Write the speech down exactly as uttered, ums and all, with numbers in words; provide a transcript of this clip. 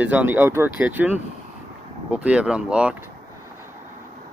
Is on the outdoor kitchen. Hopefully I have it unlocked.